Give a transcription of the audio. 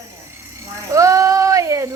โอ้ย